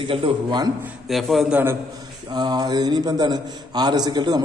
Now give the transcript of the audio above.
Equal to 1. Therefore എന്താണ് ഇനിയിപ്പോൾ എന്താണ്? R is equal to.